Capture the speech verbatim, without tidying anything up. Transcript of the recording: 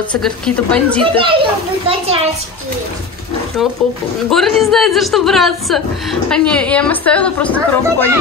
Говорит, какие-то бандиты. Оп, оп. Гора не знает, за что браться. Они, я им оставила просто коробку, они